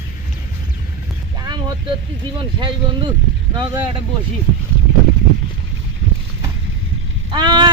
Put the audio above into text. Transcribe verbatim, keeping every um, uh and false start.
কাম হতে হতে জীবন শেষ বন্ধু, না এটা বসি।